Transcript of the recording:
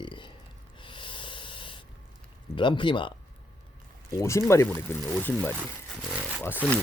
람프리마 50마리 보냈군요. 50마리. 예, 왔습니다.